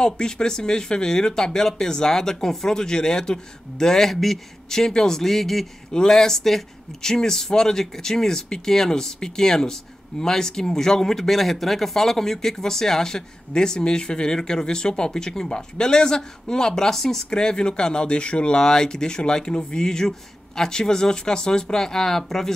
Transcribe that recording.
Palpite para esse mês de fevereiro: tabela pesada, confronto direto, derby, Champions League, Leicester, times pequenos, mas que jogam muito bem na retranca. Fala comigo o que que você acha desse mês de fevereiro. Quero ver seu palpite aqui embaixo. Beleza? Um abraço, se inscreve no canal, deixa o like no vídeo, ativa as notificações para avisar.